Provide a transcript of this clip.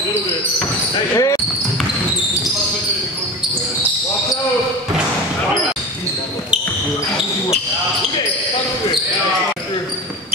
Little bit. Hey. Watch out.